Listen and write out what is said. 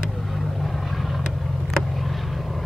(no speech)